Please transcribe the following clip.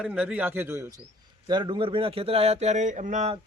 નરી આંખે જોયું છે. જ્યારે ડુંગરભાઈના ખેતરે આવ્યા ત્યારે એમના